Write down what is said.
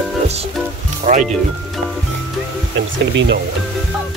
This, or I do, and it's going to be no one.